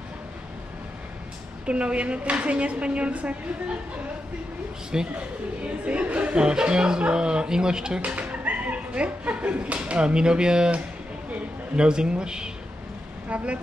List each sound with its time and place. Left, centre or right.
1.7 s speech: right
5.1 s speech: right
8.0 s speech: right
13.3 s speech: right